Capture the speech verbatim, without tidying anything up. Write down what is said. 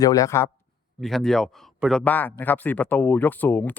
เดียวแล้วครับ มีคันเดียวเป็นรถบ้านนะครับสี่ประตูยกสูง